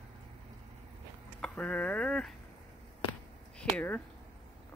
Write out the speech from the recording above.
Here.